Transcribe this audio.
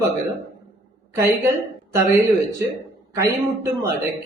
പകരം കൈകൾ തറയിൽ വെച്ച് കൈമുട്ട് മടക്കി.